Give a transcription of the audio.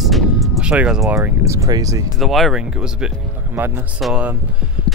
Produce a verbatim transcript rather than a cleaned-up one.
I'll show you guys the wiring, it's crazy. The wiring, it was a bit like a madness, so um,